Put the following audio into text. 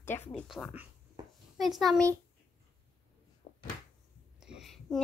Definitely plum. Wait, it's not me.